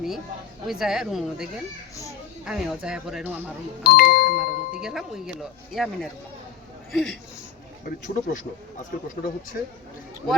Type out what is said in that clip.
আমি ওই যায় রুমের মধ্যে গেল, আমিও যাই পরে রুম আমার রুম, আমি আমার রুমতে গেলাম, ওই গেল ইয়ামিনের রুম। মানে ছোট প্রশ্ন, আজকের প্রশ্নটা হচ্ছে।